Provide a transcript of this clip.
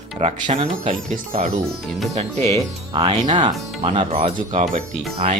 రక్షణను కల్పిస్తాడు. ఎందుకంటే ఆయన మన రాజు కాబట్టి. ఆయన.